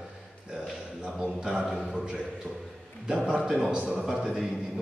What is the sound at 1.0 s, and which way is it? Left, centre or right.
Speech, centre.